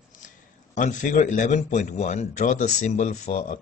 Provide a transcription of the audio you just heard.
On figure 11.1, draw the symbol for a